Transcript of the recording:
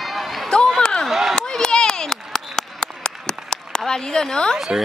¡Toma! ¡Muy bien! Ha valido, ¿no? Sí.